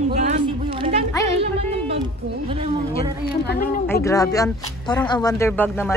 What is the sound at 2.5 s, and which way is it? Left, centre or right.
Speech, centre.